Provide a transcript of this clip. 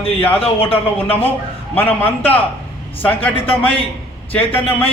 యాదవ్ ఓటర్లు ఉన్నాము. మనమంతా సంఘటితమై చైతన్యమై.